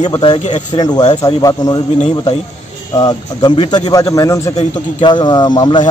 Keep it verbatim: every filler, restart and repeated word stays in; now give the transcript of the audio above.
ये बताया कि एक्सीडेंट हुआ है, सारी बात उन्होंने भी नहीं बताई। गंभीरता की बात जब मैंने उनसे कही तो कि क्या आ, मामला है।